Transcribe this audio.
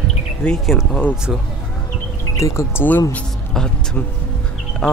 We can also take a glimpse at.